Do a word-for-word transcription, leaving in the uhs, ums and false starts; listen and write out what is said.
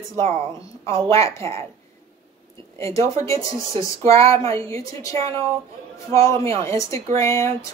Long on Wattpad. And don't forget to subscribe my YouTube channel. Follow me on Instagram,